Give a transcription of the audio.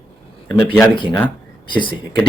ဒါပေမဲ့ဘုရားသခင်ကဖြစ်စေတယ်။